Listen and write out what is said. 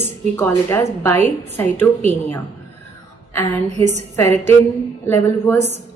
We call it as bicytopenia. And his ferritin level was